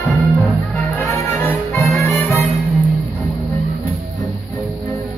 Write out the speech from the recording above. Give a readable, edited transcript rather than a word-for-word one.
(no speech)